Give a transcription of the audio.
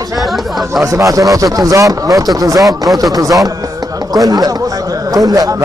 لو سمحتوا، نقطة نظام، نقطة نظام، نقطة نظام. كل.